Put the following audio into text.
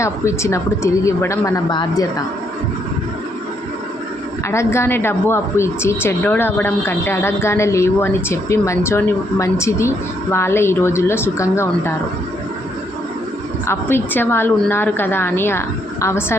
అప్పు ఇచ్చినప్పుడు తిరిగి ఇవ్వడం మన బాధ్యత. అడగ్గానే డబ్బు అప్పు ఇచ్చి చెడ్డోడు అవ్వడం కంటే అడగ్గానే లేవు అని చెప్పి మంచిది వాళ్ళే ఈ రోజుల్లో సుఖంగా ఉంటారు. అప్పు ఇచ్చేవాళ్ళు ఉన్నారు కదా అని అవసరం.